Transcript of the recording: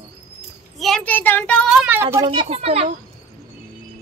ఏం చేద్దాం? అదిగోండి కుక్కలు.